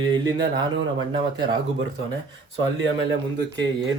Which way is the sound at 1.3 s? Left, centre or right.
Centre.